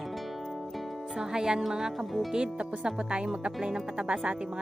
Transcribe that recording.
So, hayan mga kabukid, tapos na po tayo mag-apply ng pataba sa ating mga